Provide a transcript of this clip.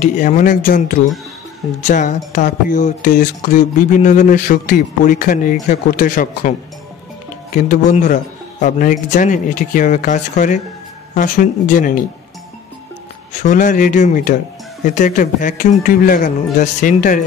এটি এমন এক যন্ত্র যা তাপীয়, তেজস্ক্রিয় বিভিন্ন ধরনের শক্তি পরীক্ষা নিরীক্ষা করতে সক্ষম। কিন্তু বন্ধুরা, আপনারা কি জানেন এটি কীভাবে কাজ করে? আসুন জেনে নিই। সোলার রেডিওমিটার, এতে একটা ভ্যাকিউম টিউব লাগানো, যা সেন্টারে।